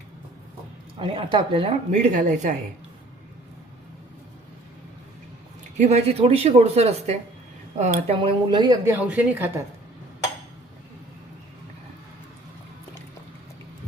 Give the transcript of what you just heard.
आणि आता आपल्याला मीठ घालायचं आहे. ही भाजी थोडीशी गोडसर असते, त्यामुळे मुलंही अगदी हौशेने खातात.